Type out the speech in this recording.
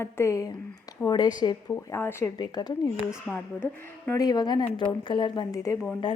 ಮತ್ತು ವಡೆ ಶೇಪು, ಯಾವ ಶೇಪ್ ಬೇಕಾದರೂ ನೀವು ಯೂಸ್ ಮಾಡ್ಬೋದು. ನೋಡಿ, ಇವಾಗ ನಾನು ಬ್ರೌನ್ ಕಲರ್ ಬಂದಿದೆ ಬೋಂಡ.